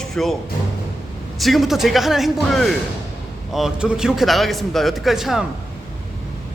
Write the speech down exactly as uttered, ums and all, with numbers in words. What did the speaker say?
주십시오. 지금부터 제가 하는 행보를 어, 저도 기록해 나가겠습니다. 여태까지 참.